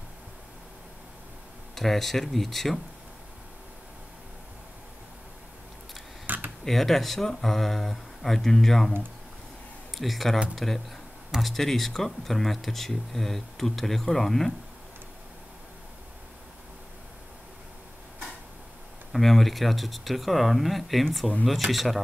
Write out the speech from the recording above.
3 servizio. E adesso aggiungiamo il carattere asterisco per metterci tutte le colonne. Abbiamo ricreato tutte le colonne e in fondo ci sarà.